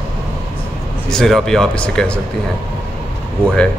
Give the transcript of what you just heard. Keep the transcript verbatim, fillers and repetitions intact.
ज़िरा भी आप इसे कह सकती हैं, वो है।